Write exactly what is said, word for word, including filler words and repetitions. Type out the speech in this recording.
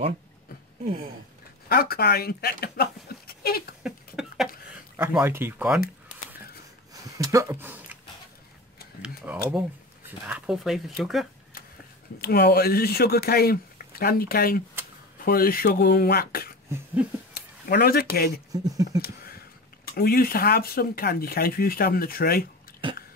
One. Mm. I can't get them off the stick. That's my teeth gone. Horrible. This is apple flavoured sugar. Well, it's sugar cane, candy cane, full of sugar and wax. When I was a kid, we used to have some candy canes. We used to have them in the tree.